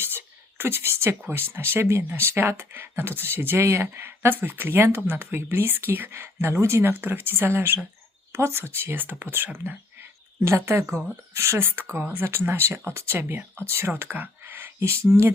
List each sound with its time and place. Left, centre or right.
0.0 s a sound: right
1.3 s speech: right
6.8 s speech: right
10.4 s speech: right
11.6 s speech: right